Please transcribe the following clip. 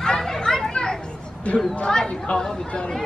I'm first. Dude, if somebody called and try to.